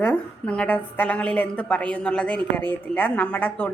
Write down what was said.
നിങ്ങളുടെ സ്ഥലങ്ങളിൽ എന്ത് പറയും എന്നുള്ളത് എനിക്കറിയത്തില്ല. നമ്മുടെ.